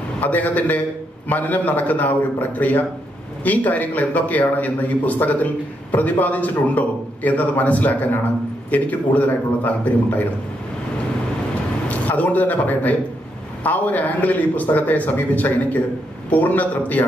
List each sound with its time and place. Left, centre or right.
0.2 s a man's voice: left
11.9 s a man's voice: left